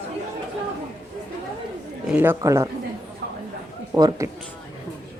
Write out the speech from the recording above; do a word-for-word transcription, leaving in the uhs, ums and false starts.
Yellow colour orchid.